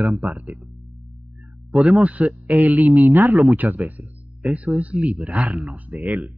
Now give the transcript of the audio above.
Gran parte. Podemos eliminarlo muchas veces. Eso es librarnos de él.